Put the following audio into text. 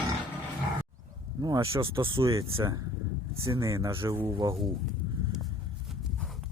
Ну, а що стосується ціни на живу вагу.